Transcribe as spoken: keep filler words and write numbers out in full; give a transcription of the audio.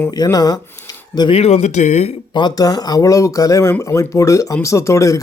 ஏன்னா இந்த வீடு வந்துட்டு பார்த்தா அவ்வளவு கலை அமைப்போடு அம்சத்தோடு இருக்குது.